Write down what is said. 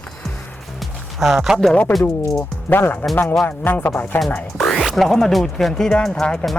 ครับเดี๋ยวเราไปดูด้านหลังกันบ้างว่านั่งสบายแค่ไหน เราก็มาดูกันที่ด้านท้ายกัน